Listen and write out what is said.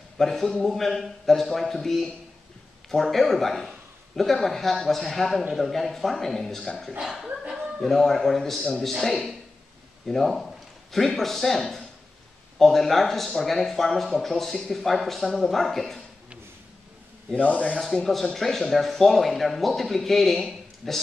But a food movement that is going to be for everybody. Look at what's happened with organic farming in this country, you know, or in this state, you know. 3% of the largest organic farmers control 65% of the market. You know, there has been concentration. They're following, they're multiplicating the